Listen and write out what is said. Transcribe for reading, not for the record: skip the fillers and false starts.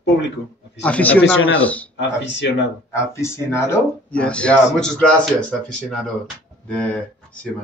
Público. Aficionado. Aficionado. Aficionado. ¿Aficionado? Yes. Yeah, muchas gracias, aficionado de.